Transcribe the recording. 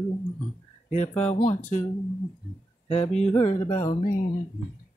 If I want to. Have you heard about me?